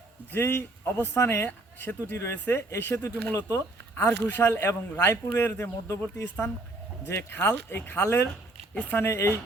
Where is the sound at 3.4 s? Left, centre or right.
Left.